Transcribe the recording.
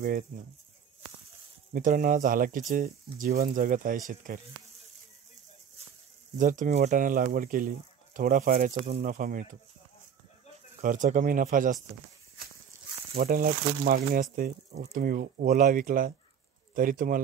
वेळेत नाही. मित्रांनो, आज हालाकीचे जीवन जगत आहे शेतकरी. जर तुम्ही वाटाणा लागवड केली, थोडाफार याच्यातून नफा मिळतो. खर्च कमी, नफा जास्त. वाटाण्याला खूप मागणी असते. तुम्ही ओला विकला तरी तुम्हाला.